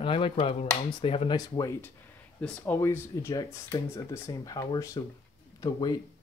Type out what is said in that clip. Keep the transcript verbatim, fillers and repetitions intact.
And I like rival rounds. They have a nice weight. This always ejects things at the same power, so the weight